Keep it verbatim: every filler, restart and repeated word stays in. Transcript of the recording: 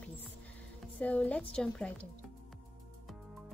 So let's jump right into it.